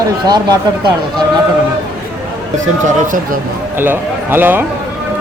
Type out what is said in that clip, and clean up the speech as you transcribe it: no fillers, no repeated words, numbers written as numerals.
Sir మాట్లాడతాడు, sir మాట్లాడండి. SM sir, SM sir. Hello hello.